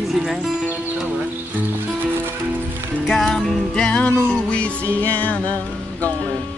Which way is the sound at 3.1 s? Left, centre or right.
Centre.